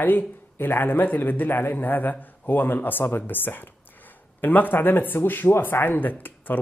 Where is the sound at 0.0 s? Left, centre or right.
Left.